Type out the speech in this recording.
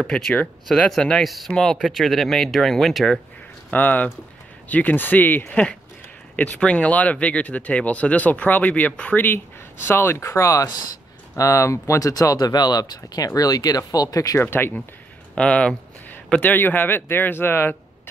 Pitcher. So that's a nice small pitcher that it made during winter. As you can see, it's bringing a lot of vigor to the table. So this will probably be a pretty solid cross once it's all developed. I can't really get a full picture of Titan. But there you have it. There's a